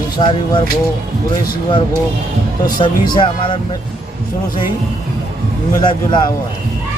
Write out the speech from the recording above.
अंसारी वर्ग हो, कुरैशी वर्ग हो, तो सभी से हमारा शुरू से ही मिला जुला हुआ है।